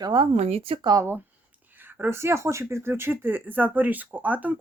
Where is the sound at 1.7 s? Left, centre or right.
Right.